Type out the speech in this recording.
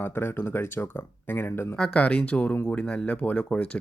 മാത്രമായിട്ടൊന്ന് കഴിച്ചു നോക്കാം എങ്ങനെയുണ്ടെന്ന്. ആ കറിയും ചോറും കൂടി നല്ല പോലെ കുഴച്ചിട്ട്.